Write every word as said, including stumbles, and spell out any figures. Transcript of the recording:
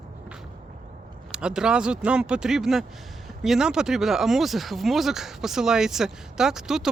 Одразу нам потрібно, не нам потрібно, а мозок, в мозок посилається. Так, тут.